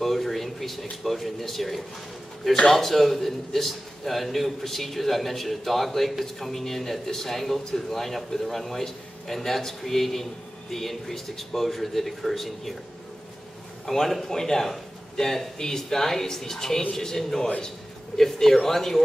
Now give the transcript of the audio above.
Exposure, increase in exposure in this area. There's also this new procedure that I mentioned, a dog leg that's coming in at this angle to line up with the runways, and that's creating the increased exposure that occurs in here. I want to point out that these values, these changes in noise, if they're on the